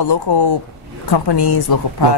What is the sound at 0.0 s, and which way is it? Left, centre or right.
Speech, left.